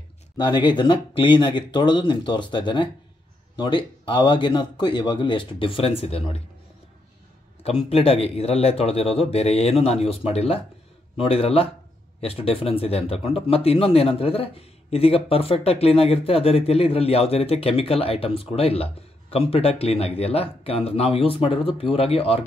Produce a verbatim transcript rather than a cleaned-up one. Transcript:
ನಾನೀಗ ಇದನ್ನು ಕ್ಲೀನಾಗಿ ತೊಳೆದು ನಿಮ್ಗೆ ತೋರಿಸ್ತಾ ಇದ್ದೇನೆ ನೋಡಿ. ಆವಾಗಿನದಕ್ಕೂ ಇವಾಗಲೂ ಎಷ್ಟು ಡಿಫ್ರೆನ್ಸ್ ಇದೆ ನೋಡಿ. ಕಂಪ್ಲೀಟಾಗಿ ಇದರಲ್ಲೇ ತೊಳೆದಿರೋದು, ಬೇರೆ ಏನೂ ನಾನು ಯೂಸ್ ಮಾಡಿಲ್ಲ. ನೋಡಿದ್ರಲ್ಲ ಎಷ್ಟು ಡಿಫ್ರೆನ್ಸ್ ಇದೆ ಅಂತ ತಗೊಂಡು. ಮತ್ತು ಇನ್ನೊಂದು ಏನಂತ ಹೇಳಿದ್ರೆ, ಇದೀಗ ಪರ್ಫೆಕ್ಟಾಗಿ ಕ್ಲೀನಾಗಿರುತ್ತೆ. ಅದೇ ರೀತಿಯಲ್ಲಿ ಇದರಲ್ಲಿ ಯಾವುದೇ ರೀತಿಯ ಕೆಮಿಕಲ್ ಐಟಮ್ಸ್ ಕೂಡ ಇಲ್ಲ. ಕಂಪ್ಲೀಟಾಗಿ ಕ್ಲೀನ್ ಆಗಿದೆಯಲ್ಲ. ಅಂದರೆ ನಾವು ಯೂಸ್ ಮಾಡಿರೋದು ಪ್ಯೂರಾಗಿ ಆರ್ಗ್ಯಾನಿಕ್.